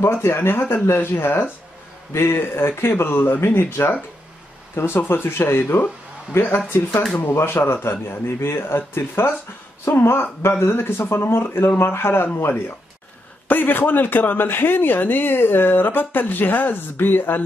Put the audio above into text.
يعني هذا الجهاز ب cable mini jack كما سوف تشاهدون بالتلفاز مباشرة، يعني بالتلفاز، ثم بعد ذلك سوف نمر إلى المرحلة الموالية. طيب إخواني الكرام، الحين يعني ربطت الجهاز.